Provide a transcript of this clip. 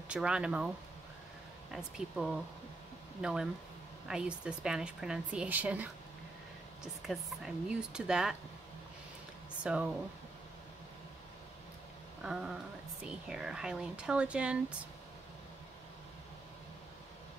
Geronimo, as people know him. I use the Spanish pronunciation just because I'm used to that. So let's see here, highly intelligent.